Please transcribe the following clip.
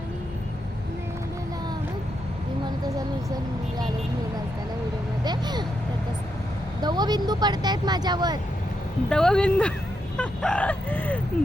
वेड लावून. मी म्हणत असेल नुसतं मी गाणंच म्हणत असताना व्हिडिओमध्ये, तर तसं दवबिंदू पडतायत माझ्यावर. दवबिंदू.